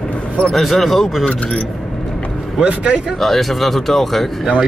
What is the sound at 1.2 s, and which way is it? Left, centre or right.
Speech, left.